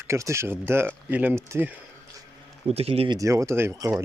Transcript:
فكرتيش غدا الا متي وديك les فيديوهات غيبقاو.